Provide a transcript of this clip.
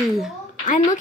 I'm looking.